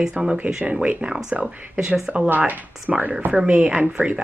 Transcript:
Based on location and weight now. So it's just a lot smarter for me and for you guys.